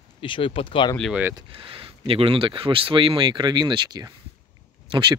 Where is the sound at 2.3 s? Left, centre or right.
Right.